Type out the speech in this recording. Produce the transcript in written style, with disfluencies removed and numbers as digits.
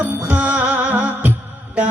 ำพา